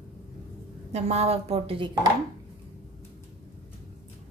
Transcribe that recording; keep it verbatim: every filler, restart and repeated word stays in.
இந்த மாவை போட்டிருக்கிறோம்.